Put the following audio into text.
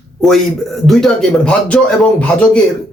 ওই দুইটাকে মানে ভাজ্য এবং ভাজকের।